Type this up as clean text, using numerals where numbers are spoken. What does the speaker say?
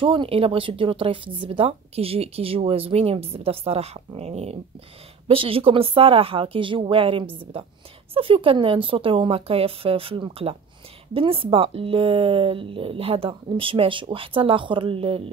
الا بغيتو ديروا طريف الزبدة كيجيو زوينين بالزبده بصراحة، يعني باش يجيكم الصراحة كيجيو واعرين بالزبده. صافي وكنسوطيوهم هكايا في المقله. بالنسبة لهذا المشماش وحتى الآخر.